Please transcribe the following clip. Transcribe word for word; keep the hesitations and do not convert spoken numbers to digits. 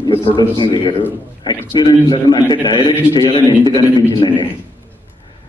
మీ production దిగారు. Experience లేకుండా అంటే డైరెక్షన్ చేయాలని ఎందుకు అనిపించిందండి?